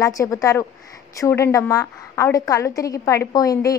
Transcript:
చెబుతారు. చూడండమ్మా, ఆవిడ కళ్ళు తిరిగి పడిపోయింది.